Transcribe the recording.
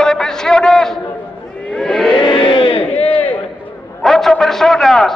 De pensiones? Sí. 8 personas.